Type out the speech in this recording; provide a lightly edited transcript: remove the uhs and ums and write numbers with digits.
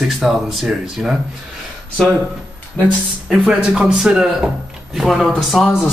6000 series, you know. So if we had to consider, if you want to know what the size of